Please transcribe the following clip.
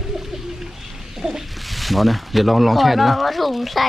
ร้อนนะ เดี๋ยวลองแช่ดูนะ ขอลองเอาถุงใส่